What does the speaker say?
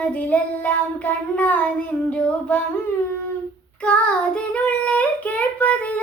അതിലെല്ലാം കണ്ണാ നിൻ രൂപം, കാതിനുള്ളിൽ കേൾപ്പതിലെല്ലാം.